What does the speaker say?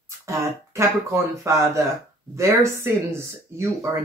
Capricorn father, their sins you are